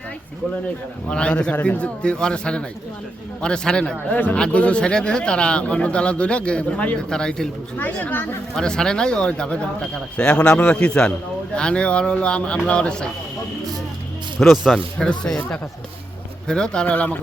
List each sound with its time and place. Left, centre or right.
1.1 s speech: centre
4.1 s a man's voice: left
8.0 s speech: left
8.5 s a man's voice: centre
14.3 s speech: centre
14.9 s speech: centre
16.8 s a man's voice: left